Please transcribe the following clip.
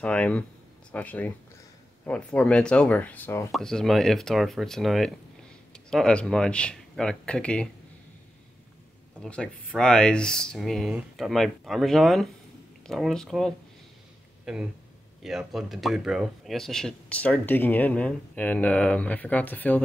Time. It's actually, I went 4 minutes over, so this is my iftar for tonight. It's not as much. Got a cookie. It looks like fries to me. Got my Parmesan. Is that what it's called? And yeah, plug the Dudebro. I guess I should start digging in, man. And I forgot to fill